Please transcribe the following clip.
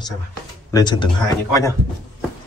Xem lên trên tầng 2 nhé các bác nhá.